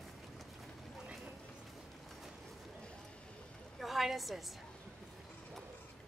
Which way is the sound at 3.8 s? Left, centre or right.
Centre.